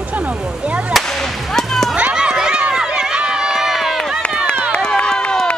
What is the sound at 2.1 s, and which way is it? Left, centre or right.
Run, centre.